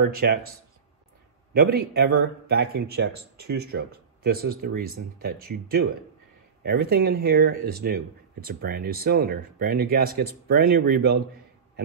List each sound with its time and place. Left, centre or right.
0.0 s speech: right
1.5 s speech: right